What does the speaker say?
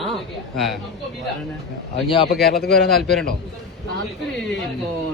ആ, അത് ഞാൻ അപ്പോൾ കേരളത്തിൽ വരാൻ താല്പര്യമുണ്ടോ? താല്പര്യം.